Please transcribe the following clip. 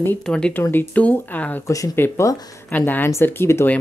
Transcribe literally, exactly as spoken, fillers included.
NEET twenty twenty-two uh, question paper and the answer key with O M.